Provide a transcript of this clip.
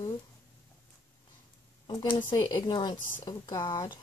I'm going to say ignorance of God.